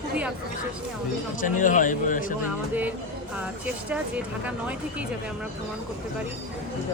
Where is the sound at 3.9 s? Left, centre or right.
Centre.